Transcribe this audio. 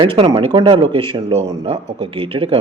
Friends, మన మణికొండ లొకేషన్లో ఉన్న ఒక గేటెడ్.